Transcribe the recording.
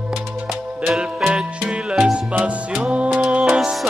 Del pecho y la espaciosa.